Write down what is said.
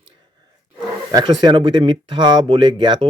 196-তে মিথ্যা বলে জ্ঞাত।